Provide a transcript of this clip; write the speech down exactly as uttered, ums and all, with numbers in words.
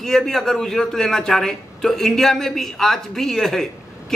ये भी अगर उजरत लेना चाह रहे हैं तो इंडिया में भी आज भी ये है।